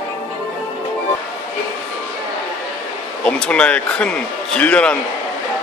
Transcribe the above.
엄청나게 큰 길다란.